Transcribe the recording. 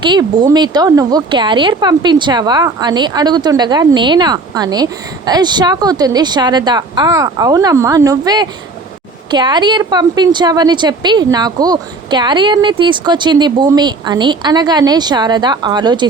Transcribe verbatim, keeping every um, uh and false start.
భూమితో నువ్వు క్యారియర్ పంపించావా అని అడుగుతుండగా నేనా అని షాక్ అవుతుంది శారద. అవునమ్మా, నువ్వే క్యారియర్ పంపించావని చెప్పి నాకు క్యారియర్ని తీసుకొచ్చింది భూమి అని అనగానే శారద ఆలోచి.